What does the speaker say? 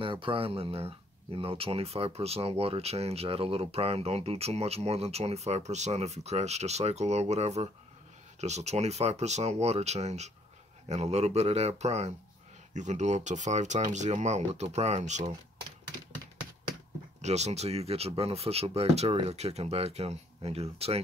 That prime in there, you know, 25% water change, add a little prime. Don't do too much more than 25% if you crashed your cycle or whatever. Just a 25% water change and a little bit of that prime. You can do up to 5 times the amount with the prime. So just until you get your beneficial bacteria kicking back in and your tank.